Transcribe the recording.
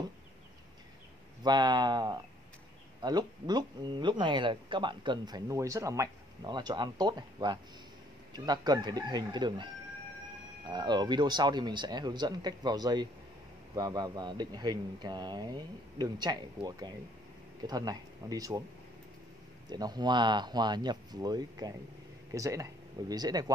Và lúc này là các bạn cần phải nuôi rất là mạnh, đó là cho ăn tốt này, và chúng ta cần phải định hình cái đường này. Ở video sau thì mình sẽ hướng dẫn cách vào dây và định hình cái đường chạy của cái thân này nó đi xuống để nó hòa nhập với cái rễ này, bởi vì rễ này quá.